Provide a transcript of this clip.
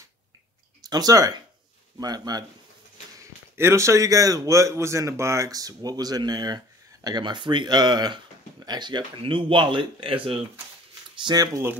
I'm sorry. It'll show you guys what was in the box, what was in there. I got my free, I actually got a new wallet as a sample of